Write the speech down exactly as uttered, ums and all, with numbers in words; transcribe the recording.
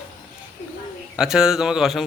আচ্ছা দাদা, তোমাকে অসংখ্য।